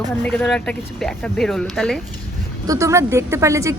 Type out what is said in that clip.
ওখান থেকে ধরো একটা কিছু একটা বেরোলো, তাহলে তো তোমরা দেখতে পারলে যে।